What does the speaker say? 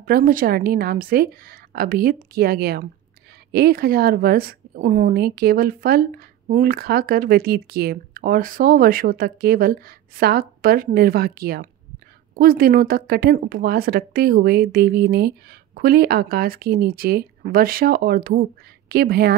ब्रह्मचारिणी नाम से अभिहित किया गया। 1000 वर्ष उन्होंने केवल फल मूल खाकर व्यतीत किए और 100 वर्षों तक केवल साग पर निर्वाह किया। कुछ दिनों तक कठिन उपवास रखते हुए देवी ने खुले आकाश के नीचे वर्षा और धूप के भयानक।